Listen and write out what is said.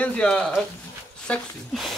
Sexy.